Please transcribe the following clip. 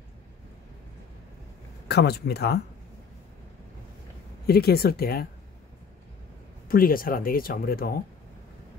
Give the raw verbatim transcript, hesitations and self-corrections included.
감아줍니다. 이렇게 했을 때 분리가 잘 안되겠죠, 아무래도.